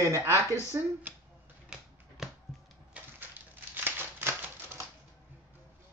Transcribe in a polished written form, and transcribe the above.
Atkinson.